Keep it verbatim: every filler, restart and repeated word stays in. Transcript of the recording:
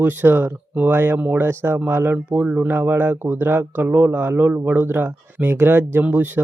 Jambusar via Modasa, Malanpur, Lunawada, Godhra, Kalol, Halol, Vadodara, Meghraj, Jambusar.